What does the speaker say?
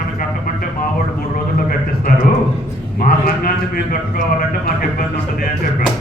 కట్టమంటే మా వాళ్ళు 3 రోజుల్లో కట్టిస్తారు, మా సంఘాన్ని మేము కట్టుకోవాలంటే మాకు ఇబ్బంది ఉంటుంది అని చెప్పారు.